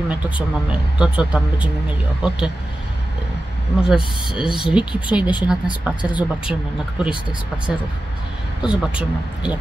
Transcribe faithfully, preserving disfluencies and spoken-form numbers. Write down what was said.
To, co mamy, to, co tam będziemy mieli ochotę. Może z, z Wiki przejdę się na ten spacer, zobaczymy, na któryś z tych spacerów. To zobaczymy, jak.